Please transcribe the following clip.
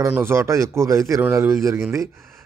చోట ఎక్కువగా అయితే 24,000 జరిగింది.